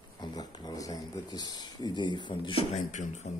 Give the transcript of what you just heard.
Aan dat klaar zijn. Dat is het idee van die schermpje van.